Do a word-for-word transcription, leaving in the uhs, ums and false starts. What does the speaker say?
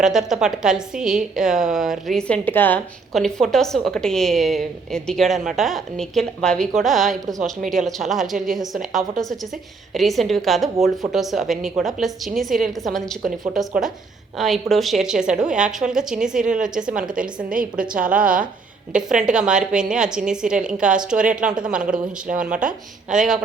బ్రదర్తో పాటు కలిసి రీసెంట్గా కొన్ని ఫొటోస్ ఒకటి దిగాడనమాట నిఖిల్. అవి కూడా ఇప్పుడు సోషల్ మీడియాలో చాలా హల్చల్ చేసేస్తున్నాయి. ఆ ఫొటోస్ వచ్చేసి రీసెంట్వి కాదు, ఓల్డ్ ఫొటోస్ అవన్నీ కూడా. ప్లస్ చిన్ని సీరియల్కి సంబంధించి కొన్ని ఫొటోస్ కూడా ఇప్పుడు షేర్ చేశాడు. యాక్చువల్గా చిన్ని సీరియల్ వచ్చేసి మనకు తెలిసిందే, ఇప్పుడు చాలా డిఫరెంట్గా మారిపోయింది ఆ చిన్ని సీరియల్. ఇంకా స్టోరీ ఎట్లా ఉంటుందో మనం కూడా ఊహించలేము అనమాట. అదే కాకుండా.